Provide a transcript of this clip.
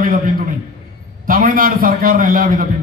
പിന്തുണയും, തമിഴ്നാട് സർക്കാരിന് എല്ലാവിധ പിന്തുണയും.